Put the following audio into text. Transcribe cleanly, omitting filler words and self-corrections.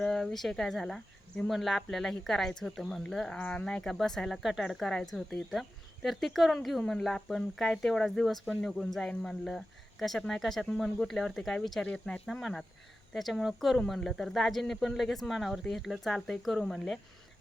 विषय काय झाला, मी म्हणलं आपल्याला हे करायचं होतं म्हणलं, नाही का बसायला कटाड करायचं होतं इथं, तर ते करून घेऊ म्हणलं आपण, काय तेवढाच दिवस पण निघून जाईन म्हणलं, कशात नाही कशात मन गुंतल्यावरती काय विचार येत नाहीत ना मनात, त्याच्यामुळं करू म्हणलं. तर दाजींनी पण लगेच मनावरती घेतलं, चालतंय करू म्हणले.